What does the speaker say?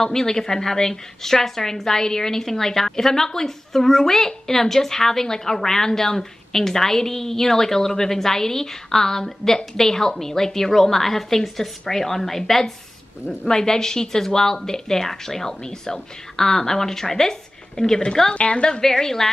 Help me, like if I'm having stress or anxiety or anything like that. If I'm not going through it and I'm just having like a random anxiety, you know, like a little bit of anxiety, that they help me. Like the aroma, I have things to spray on my bed sheets as well. They actually help me. So I want to try this and give it a go. And the very last